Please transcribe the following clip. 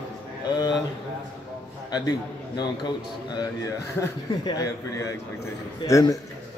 I do. Knowing Coach, yeah. I got pretty high expectations. Emmett?